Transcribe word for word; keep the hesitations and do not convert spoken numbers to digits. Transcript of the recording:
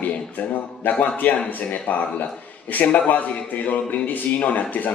Ambiente, no? Da quanti anni se ne parla? E sembra quasi che il territorio brindisino, in attesa